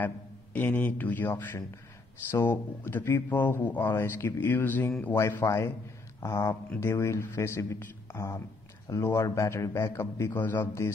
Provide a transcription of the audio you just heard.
Have any 2G option. So the people who always keep using Wi-Fi, they will face a bit lower battery backup because of this.